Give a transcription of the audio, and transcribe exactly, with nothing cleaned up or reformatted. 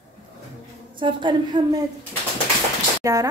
صفقة لمحمد. لارا.